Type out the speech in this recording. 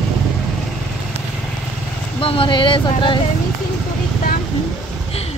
Vamos, regreso otra vez. Mi cinturita.